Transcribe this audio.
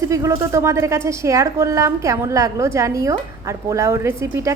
রেসিপিগুলো তো তোমাদের কাছে শেয়ার করলাম, কেমন লাগলো জানিও। আর পোলাওর রেসিপিটা।